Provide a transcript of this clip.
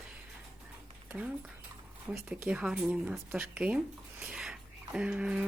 Так, ось такі гарні у нас пташки.